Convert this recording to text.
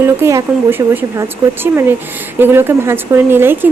এগুলোকেই এখন বসে বসে ভাঁজ করছি, মানে এগুলোকে ভাঁজ করে নিলেই।